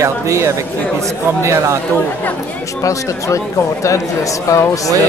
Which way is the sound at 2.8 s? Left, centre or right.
Left.